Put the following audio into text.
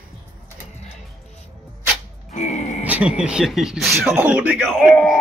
Oh, Digga, oh!